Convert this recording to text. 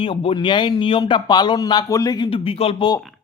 ন্যায়ের নিয়মটা পালন না করলে কিন্তু বিকল্প।